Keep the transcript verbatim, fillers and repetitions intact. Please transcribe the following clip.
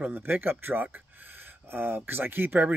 From the pickup truck, because uh, I keep everything.